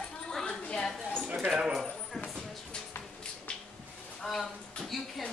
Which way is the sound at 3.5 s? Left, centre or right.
Left.